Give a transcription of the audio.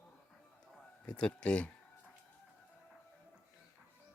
Peb tuaj dle.